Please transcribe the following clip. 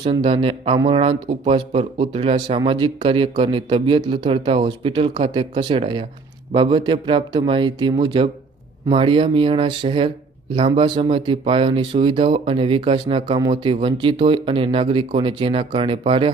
અનુસંધાને આમરણાંત ઉપવાસ પર ઉતરેલા સામાજિક કાર્યકરની તબિયત લથડતા હોસ્પિટલ ખાતે ખસેડાયા. બાબતે પ્રાપ્ત માહિતી મુજબ, માળિયા મિયાણા શહેર લાંબા સમયથી પાયાની સુવિધાઓ અને વિકાસના કામોથી વંચિત હોય અને નાગરિકોને જેના કારણે ભારે.